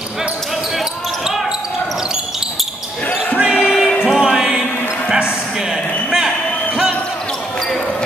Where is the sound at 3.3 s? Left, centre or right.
Right.